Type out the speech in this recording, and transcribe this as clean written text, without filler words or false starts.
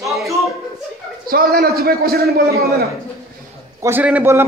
सबजना चुपै, कसैले पनि बोल्न पाउँदैन, कसैले पनि बोल्न।